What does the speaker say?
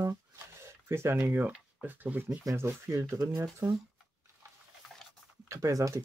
Ich weiß ja nicht, hier ist glaube ich nicht mehr so viel drin jetzt. Ich habe ja gesagt, ich